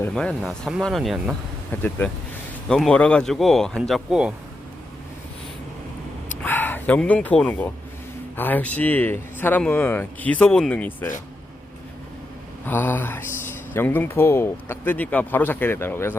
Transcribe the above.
얼마였나? 3만원이었나? 어쨌든 너무 멀어가지고 안 잡고 영등포 오는 거. 아, 역시 사람은 기소 본능이 있어요. 아씨, 영등포 딱 뜨니까 바로 잡게 되더라고요. 그래서.